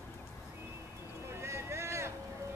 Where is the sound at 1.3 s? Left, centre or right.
Right.